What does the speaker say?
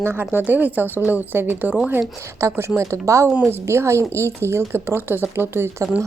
Вона гарно дивиться, особливо це від дороги. Також ми тут бавимось, бігаємо, і ці гілки просто заплутуються в